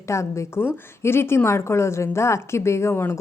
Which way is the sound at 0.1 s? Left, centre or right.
Left.